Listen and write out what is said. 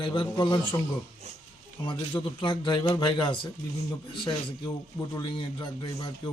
Driver কল্যাণ সংঘ, আমাদের যত truck driver ভাইরা আছে, বিভিন্ন পেশায় আছে, কেউ বোটলিংয়ে ট্রাক ড্রাইভার, কেউ।